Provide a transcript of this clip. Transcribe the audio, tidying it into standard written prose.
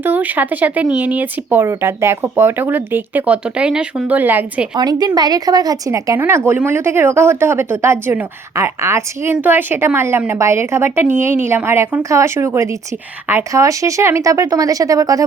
কিন্তু সাথে সাথে নিয়ে নিয়েছি পরোটা। দেখো পরোটাগুলো দেখতে কতটাই না সুন্দর লাগছে। অনেকদিন বাইরের খাবার খাচ্ছি না, কেননা গোলুমলু থেকে রোগা হতে হবে তো তার জন্য। আর আজকে কিন্তু আর সেটা মানলাম না, বাইরের খাবারটা নিয়েই নিলাম। আর এখন খাওয়া শুরু করে দিচ্ছি। আর খাওয়ার শেষে আমি তারপরে তোমাদের সাথে আবার কথা।